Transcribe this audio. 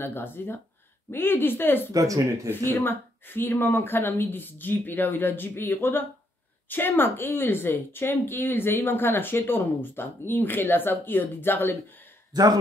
გაზი და მიდის და ეს გაჩვენეთ ერთხელ. ფირმა მანქანა მიდის ჯიპი, რავი რა ჯიპი იყო და ჩემ კივილზე იმ მანქანა შეტორმოზდა, იმ ხელას ავკიოდი ძაღლები.